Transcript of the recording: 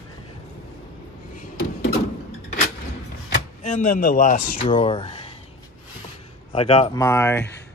And then the last drawer. I got my